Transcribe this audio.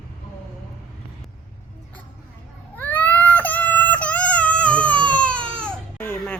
มา